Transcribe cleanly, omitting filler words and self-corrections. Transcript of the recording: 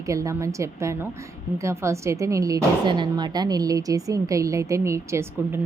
వెళ్దామని చెప్పాను. ఇంకా ఫస్ట్ అయితే నేను లేచేసాను అనమాట. నేను లేచేసి ఇంకా ఇల్లు అయితే నీట్ చేసుకుంటున్నాను.